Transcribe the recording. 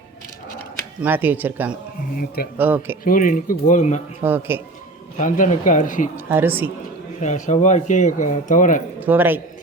மாற்றி வச்சுருக்காங்க. ஓகே. சூரியனுக்கு கோதுமை. ஓகே. சந்திரனுக்கு அரிசி. அரிசி. செவ்வாய்க்கு துவரை. துவரை.